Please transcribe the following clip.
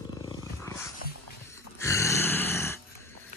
(no speech)